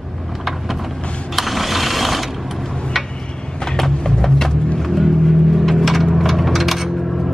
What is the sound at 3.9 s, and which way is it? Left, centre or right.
Music, left.